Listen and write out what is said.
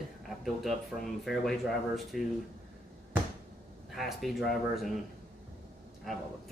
I've built up from fairway drivers to high-speed drivers, and I have